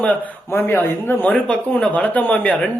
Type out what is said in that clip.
மாமியா, இந்த மறுபக்கம் உன்னை வளர்த்த மாமியா, ரெண்டு.